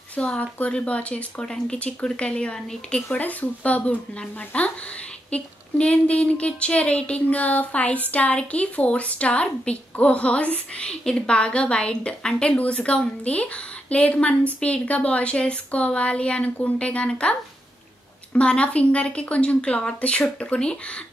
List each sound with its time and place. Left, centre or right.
0.1 s speech: left
1.4 s speech: centre
3.1 s speech: left